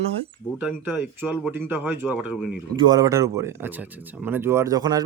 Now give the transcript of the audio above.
হয়? বোটিংটা, অ্যাকচুয়াল বোটিংটা হয় জোয়ার ভাটার উপরে নির্ভর। জোয়ার ভাটার উপরে। আচ্ছা আচ্ছা আচ্ছা, মানে জোয়ার যখন আসবে।